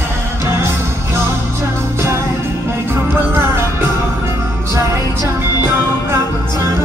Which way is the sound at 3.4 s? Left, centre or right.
Right.